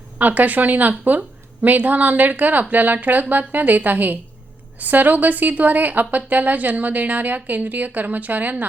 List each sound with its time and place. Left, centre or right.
0.2 s a woman's voice: right